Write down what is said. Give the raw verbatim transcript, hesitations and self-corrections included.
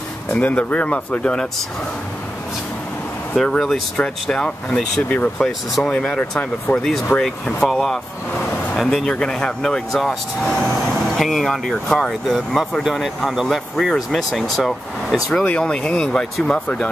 And then the rear muffler donuts, they're really stretched out and they should be replaced. It's only a matter of time before these break and fall off, and then you're gonna have no exhaust hanging onto your car. The muffler donut on the left rear is missing, so it's really only hanging by two muffler donuts.